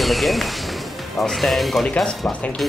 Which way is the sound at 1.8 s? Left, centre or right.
Centre.